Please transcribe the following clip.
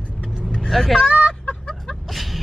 Okay.